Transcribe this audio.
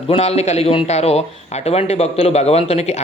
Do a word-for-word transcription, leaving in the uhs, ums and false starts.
సద్గుణాల్ని కలిగి ఉంటారో అటువంటి భక్తులు భగవంతునికి.